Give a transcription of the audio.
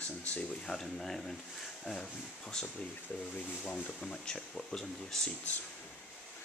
And see what you had in there, and possibly if they were really wound up, they might check what was under your seats.